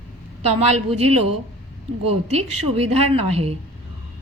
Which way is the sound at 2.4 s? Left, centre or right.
Right.